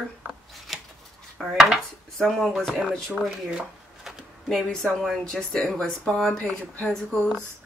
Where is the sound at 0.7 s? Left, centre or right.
Centre.